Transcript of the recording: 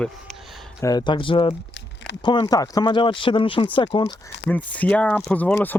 Także powiem tak, to ma działać 70 sekund, więc ja pozwolę sobie.